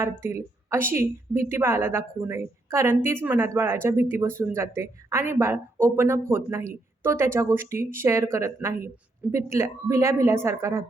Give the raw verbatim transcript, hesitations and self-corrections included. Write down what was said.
मारतील अशी भीती बाळाला दाखवू नये, कारण तीच मनात बाळाच्या भीती बसून जाते आणि बाळ ओपन अप होत नाही. तो त्याच्या गोष्टी शेअर करत नाही, भितल्या भिल्या भिल्यासारखा राहतो.